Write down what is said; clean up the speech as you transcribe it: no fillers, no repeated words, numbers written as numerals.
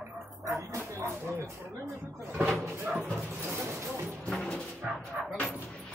Te dije que el problema es el.